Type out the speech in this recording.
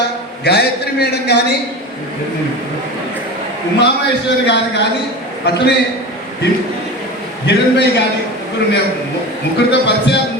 Gayatri madam కానీ, ఉమామహేశ్వరి గారు కానీ, అట్లనే హిరణ్మయి కానీ ముగ్గురితో పరిచయం.